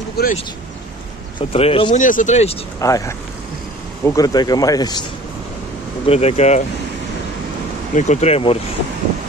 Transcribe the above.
București. Să trăiești. România, să trăiești. Hai, hai. Bucură-te că mai ești. Bucură-te că nu-i cu tremur.